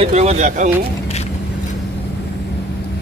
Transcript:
Paper रखा हूँ।